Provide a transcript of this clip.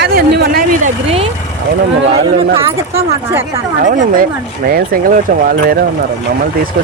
ఎన్ని ఉన్నాయి మీ దగ్గర? అవునమ్మా, వాళ్ళు ఉన్నారు. అవును, మేము సింగిల్ వచ్చాం, వాళ్ళు వేరే ఉన్నారు. మమ్మల్ని తీసుకొచ్చి.